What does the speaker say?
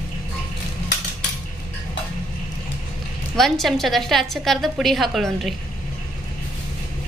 1 ಚಮಚದಷ್ಟು ಅಚ್ಚ ಖಾರದ ಪುಡಿ ಹಾಕೊಳ್ಳೋಣ್ರಿ.